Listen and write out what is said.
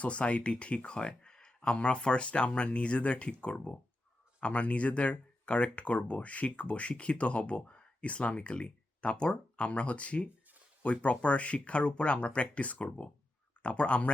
Society ঠিক হয়। আমরা ফার্স্টে আমরা নিজেদের ঠিক করব, আমরা নিজেদের কারেক্ট করব, শিখব, শিক্ষিত হব ইসলামিক্যালি। তারপর আমরা হচ্ছি ওই প্রপার শিক্ষার উপরে আমরা প্র্যাকটিস করব। তারপর আমরা।